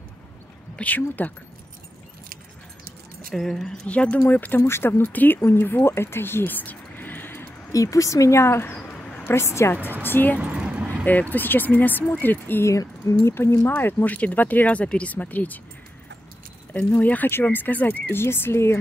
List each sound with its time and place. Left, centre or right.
0.7 s speech: left
3.3 s speech: centre
3.8 s speech: centre
4.6 s speech: left
7.7 s speech: left
10.0 s speech: left
10.4 s a sound: centre
11.1 s speech: left
16.7 s speech: left
18.2 s speech: left